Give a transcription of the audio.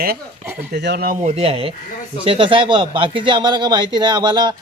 पण त्याच्यावर नाव मोदी आहे. विषय कसा आहे, बाकीचे आम्हाला काय माहिती नाही आम्हाला.